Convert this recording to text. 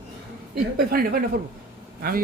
এই পানিটা পানিটা পড়বো আমি।